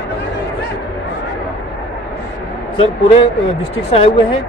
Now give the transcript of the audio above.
Sir पूरे district से आए हुए हैं।